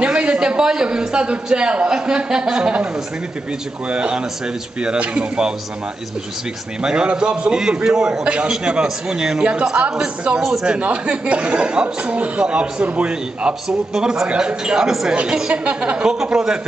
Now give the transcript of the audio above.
Nemoj da te poljubim sad u čelo. Samo molim vas, snimite piće koje Ana Sević pije redovno u pauzama između svih snimanja. E, ona to apsolutno pije I to uvek. objašnjava svu njenu Ja to vrckavost na sceni. apsolutno. Ona to apsolutno apsorbuje i apsolutno vrcka. Ana Sević. Koliko prodajete?